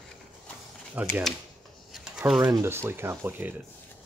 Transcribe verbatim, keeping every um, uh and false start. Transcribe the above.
Again, horrendously complicated.